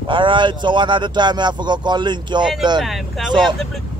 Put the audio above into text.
Alright, so one at a time I have to go call link you up then. Anytime, because we have the